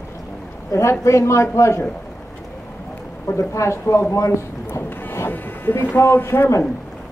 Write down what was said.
It has been my pleasure for the past 12 months to be called chairman.